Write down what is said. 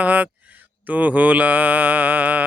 তোলা।